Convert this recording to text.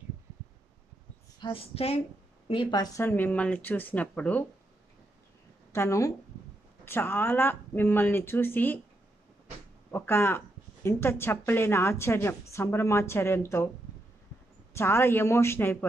First time మీ person మిమ్మల్ని చూసినప్పుడు తను చాలా మిమ్మల్ని చూసి ఒక ఎంత చెప్పలేని ఆశ్చర్యం, సంభ్రమాశ్చర్యంతో చాలా ఎమోషన్ అయిపోయారు.